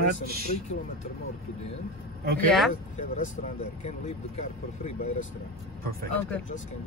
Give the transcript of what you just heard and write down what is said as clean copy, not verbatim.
Much. 3 kilometer more to the end. Okay. Yeah. Have a restaurant there. Can leave the car for free by restaurant. Perfect. Okay. Just can.